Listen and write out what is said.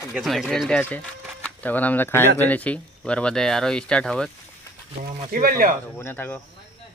মেটেরিয়ালটা আছে, তখন আমরা খাই ফেলেছি, ওর বাদে আরো স্টার্ট হবে। কি বললো? বনে থাকো।